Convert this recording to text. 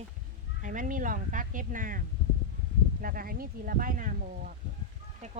ให้มันมีร่องกักเก็บน้ำ แล้วก็ให้มีที่ระบายน้ำออก แต่